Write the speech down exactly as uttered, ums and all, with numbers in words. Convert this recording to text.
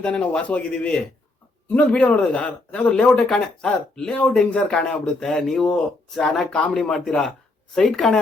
ತಾನೇ ನಾವು ವಾಸವಾಗಿದ್ದೀವಿ. ಇನ್ನೊಂದು ವಿಡಿಯೋ ನೋಡಿದೆ ಸರ್, ಯಾವ್ದು ಲೇಔಟೇ ಕಾಣೆ ಸರ್. ಲೇಔಟ್ ಹೆಂಗ್ ಸರ್ ಕಾಣೆ ಆಗ್ಬಿಡುತ್ತೆ? ನೀವು ಚೆನ್ನಾಗಿ ಕಾಮಿಡಿ ಮಾಡ್ತೀರಾ, ಸೈಟ್ ಕಾಣೆ.